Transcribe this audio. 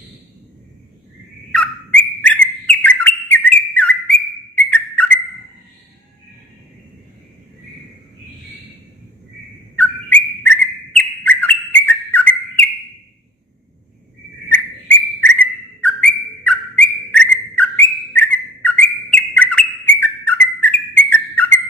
(no speech)